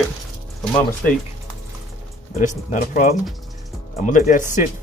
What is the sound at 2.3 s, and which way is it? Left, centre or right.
Speech, left.